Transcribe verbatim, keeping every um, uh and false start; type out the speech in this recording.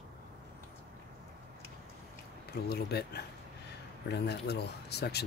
Put a little bit right on that little section.